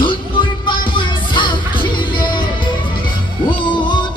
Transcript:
눈물방울 삼키네.